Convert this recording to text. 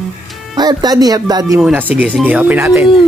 Help daddy muna. Sige, sige, open natin.